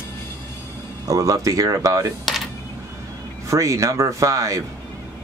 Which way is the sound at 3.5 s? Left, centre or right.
Right.